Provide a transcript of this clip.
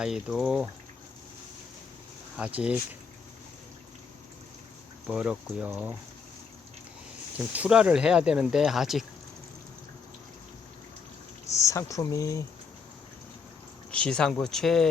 아이도 아직 멀었고요. 지금 출하를 해야 되는데 아직 상품이 지상부.